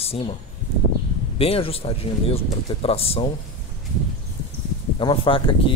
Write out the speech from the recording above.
Cima, bem ajustadinha mesmo para ter tração. É uma faca que